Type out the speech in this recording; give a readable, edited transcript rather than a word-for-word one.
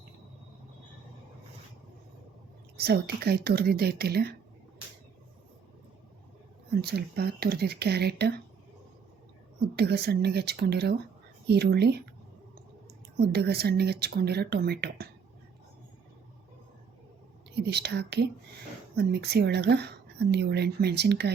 ಸೌತೆಕಾಯಿ ತುರಿದಿದ್ದೈತಿಲ್ಲ, ಒಂದು ಸ್ವಲ್ಪ ತುರಿದಿದ್ದ ಕ್ಯಾರೆಟ್, ಉದ್ದಗೆ ಸಣ್ಣಗೆ ಹೆಚ್ಕೊಂಡಿರೋ ಈರುಳ್ಳಿ, ಉದ್ದಗೆ ಸಣ್ಣಗೆ ಹೆಚ್ಕೊಂಡಿರೋ ಟೊಮೆಟೊ, ಇದಿಷ್ಟು ಹಾಕಿ ಒಂದು ಮಿಕ್ಸಿ ಒಳಗೆ ಒಂದು 7-8 ಮೆಣಸಿನ್ಕಾಯಿ.